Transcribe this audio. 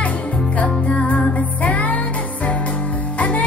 い言葉探す。